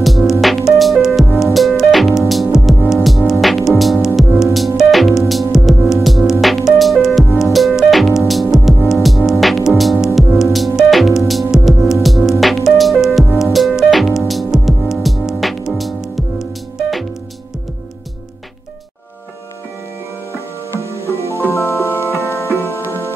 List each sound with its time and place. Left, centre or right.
0.2 s music: centre
21.1 s music: left